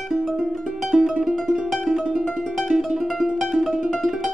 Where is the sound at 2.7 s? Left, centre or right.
Centre.